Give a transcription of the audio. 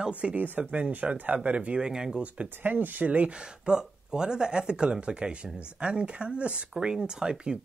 LCDs have been shown to have better viewing angles potentially, but what are the ethical implications? And can the screen type you